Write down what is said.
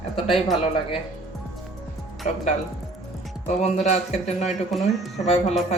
এতটাই ভালো লাগে টক ডাল। তো বন্ধুরা, আজকের জন্য এটুকুনই। সবাই ভালো থাকবেন।